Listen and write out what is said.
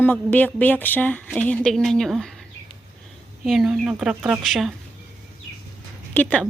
Magbiyak-biyak siya. Ayan, tignan nyo. Oh. Ayan oh, nagkrak-crack siya. Kita.